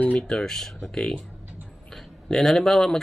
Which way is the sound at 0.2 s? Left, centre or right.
Centre.